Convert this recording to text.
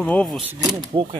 Novo, segura um pouco, é.